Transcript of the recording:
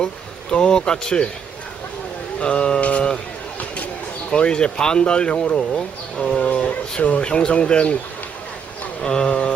똑같이 거의 이제 반달형으로 형성된.